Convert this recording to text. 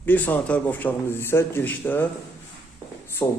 Bir sanitar qovşağımız isə girişdə sol.